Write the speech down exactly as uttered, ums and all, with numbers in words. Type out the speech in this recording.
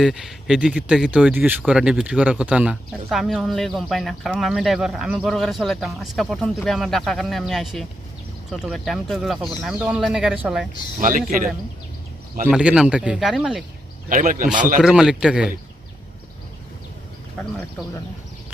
এদিকে থেকে তো ওইদিকে শুকর আনিয়ে বিক্রি করার কথা না। তো আমি অনলাইন গম পাই না, কারণ আমি ড্রাইভার, আমি বড় গাড়ি চালাইতাম। আজকে প্রথম তুমি আমার ডাকার কারণে আমি আইছি ছোট গাড়িতে। আমি তো এগুলো খবর না, আমি তো অনলাইনে গাড়ি চালাই। মালিক কে? চালাই আমি। মালিকের নামটা কি? গাড়ি মালিক। গাড়ি মালিক না, মাল শুকরের মালিকটাকে? গাড়ি মালিক তো জানে।